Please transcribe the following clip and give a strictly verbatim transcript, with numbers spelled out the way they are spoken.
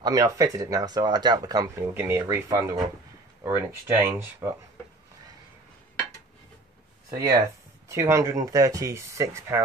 I mean, I've fitted it now, so I doubt the company will give me a refund or, or an exchange, but... So yeah, two hundred and thirty-six pounds.